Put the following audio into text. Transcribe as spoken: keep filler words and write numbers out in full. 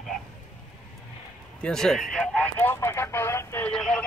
Tien sed. Acabo de pasar por delante de llegar.